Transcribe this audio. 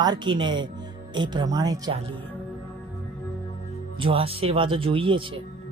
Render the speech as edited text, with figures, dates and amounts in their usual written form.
પારખીને એ પ્રમાણે ચાલીએ. જો આશીર્વાદો જોઈએ છે.